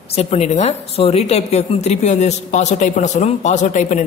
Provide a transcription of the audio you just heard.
Set பண்ணிவிடுங்க. So retype கேட்கும், திருப்பி வந்து பாஸ்வேர்ட் டைப் பண்ண சொல்லும். பாஸ்வேர்ட் டைப் பண்ணி.